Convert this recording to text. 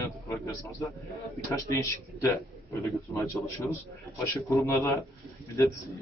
Yönetim Kurulu arkadaşlarımızla birkaç değişiklikle öyle götürmeye çalışıyoruz. Başka kurumlarda millet